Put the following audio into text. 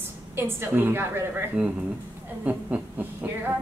Instantly you got rid of her. Mm-hmm. And then here are